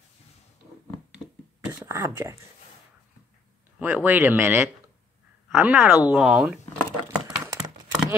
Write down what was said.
Just objects. Wait, wait a minute. I'm not alone.